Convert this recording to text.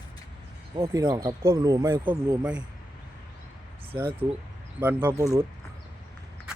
โอ้ พี่น้องครับ ความรู้ใหม่ ความรู้ใหม่ สาธุ บรรพบุรุษ